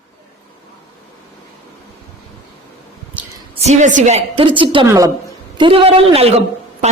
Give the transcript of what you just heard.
சிவ சிவ. திருச்சிற்றம்பலம். திருவருள் நல்கும்.